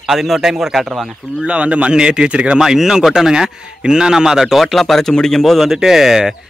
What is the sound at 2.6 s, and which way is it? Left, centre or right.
A man's voice, centre.